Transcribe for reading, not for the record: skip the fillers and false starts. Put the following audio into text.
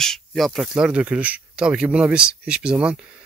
Yapraklar dökülür. Tabii ki buna biz hiçbir zaman